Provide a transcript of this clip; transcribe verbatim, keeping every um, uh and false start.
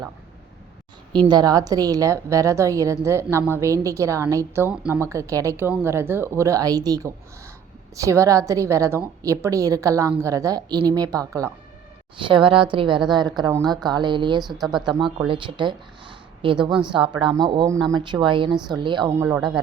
இந்த ராத்திரியில் விரதம் இருந்து நம்ம வேண்டிக்கிற அனைத்தும் நமக்கு கிடைக்குங்கிறது ஒரு ஐதீகம். சிவராத்திரி விரதம் எப்படி இருக்கலாங்கிறத இனிமே பார்க்கலாம். சிவராத்திரி விரதம் இருக்கிறவங்க காலையிலேயே சுத்தபத்தமாக குளிச்சுட்டு எதுவும் சாப்பிடாம ஓம் நமச்சிவாயன்னு சொல்லி அவங்களோட.